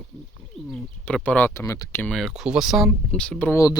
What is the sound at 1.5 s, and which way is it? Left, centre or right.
Speech, left.